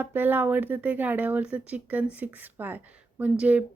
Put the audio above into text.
आपल्याला आवडतं ते गाड्यावरचं चिकन 65 म्हणजे.